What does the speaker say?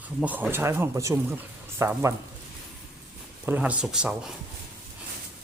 เขามาขอใช้ห้องประชุมครับ3 วัน พฤหัสศุกร์เสาร์